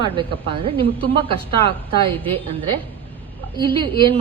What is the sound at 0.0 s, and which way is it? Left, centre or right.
A woman's voice, centre.